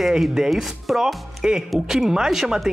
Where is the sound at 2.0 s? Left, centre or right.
Centre.